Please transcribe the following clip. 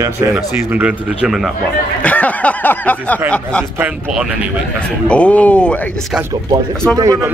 I'm saying? I see he's been going to the gym and that, but has his pen put on any weight? That's what we want. Oh, hey, this guy's got bars. That's what we want to